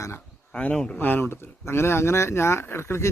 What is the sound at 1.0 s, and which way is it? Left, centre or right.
Speech, left.